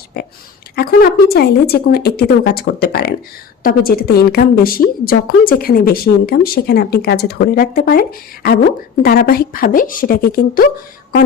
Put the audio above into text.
আসবে। এখন আপনি চাইলে যে কোনো একটিতেও কাজ করতে পারেন, তবে যেটাতে ইনকাম বেশি, যখন যেখানে বেশি ইনকাম সেখানে আপনি কাজ ধরে রাখতে পারেন এবং ধারাবাহিকভাবে সেটাকে কিন্তু।